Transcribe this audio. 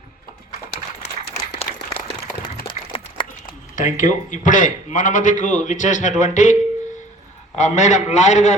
Thank you. ఇప్పుడే మన మధ్యకు విచ్చేసినటువంటి మేడం లాయర్ గారు.